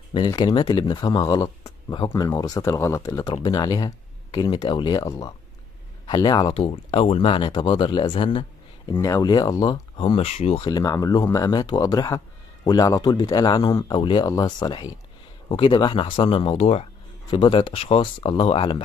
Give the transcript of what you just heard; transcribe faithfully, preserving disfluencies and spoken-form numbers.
من الكلمات اللي بنفهمها غلط بحكم الموروثات الغلط اللي اتربينا عليها كلمة أولياء الله. هنلاقي على طول أول معنى يتبادر لأذهاننا إن أولياء الله هم الشيوخ اللي معمول لهم مقامات وأضرحة، واللي على طول بيتقال عنهم أولياء الله الصالحين. وكده بقى إحنا حصرنا الموضوع في بضعة أشخاص الله أعلم.